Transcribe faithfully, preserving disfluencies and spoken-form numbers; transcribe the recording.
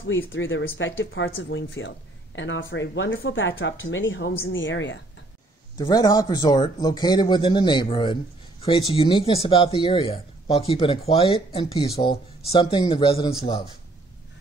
Weave through the respective parts of Wingfield and offer a wonderful backdrop to many homes in the area. The Red Hawk Resort, located within the neighborhood, creates a uniqueness about the area while keeping it quiet and peaceful, something the residents love.